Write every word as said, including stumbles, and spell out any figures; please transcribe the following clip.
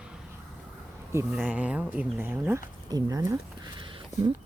อิ่มแล้ว อิ่มแล้วเนาะอิ่มแล้วเนาะ